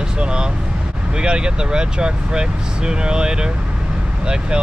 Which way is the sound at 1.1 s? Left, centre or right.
Right.